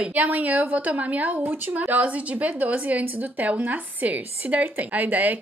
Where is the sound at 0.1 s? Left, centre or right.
Right.